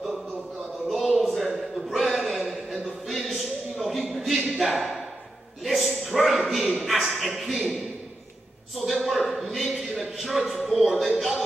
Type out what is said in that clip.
The loaves and the bread and the fish. He did that. Let's crown him as a king. So they were making a church board. They got